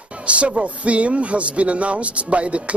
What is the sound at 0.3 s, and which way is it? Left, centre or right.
A man's voice, right.